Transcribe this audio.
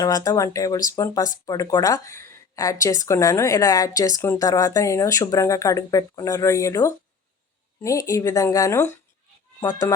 తర్వాత 1 table spoon పసుపు పొడి కూడా యాడ్ చేసుకున్నాను. ఇలా యాడ్ చేసుకున్న తర్వాత నేను శుభ్రంగా కడిగి పెట్టుకున్న రొయ్యలుని ఈ విధంగాను మొత్తం.